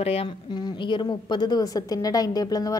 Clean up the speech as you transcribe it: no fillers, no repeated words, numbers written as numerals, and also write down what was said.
പറയാം, ഈ ഒരു 30 ദിവസത്തിന്റെ ടൈം ടേബിൾ എന്ന്.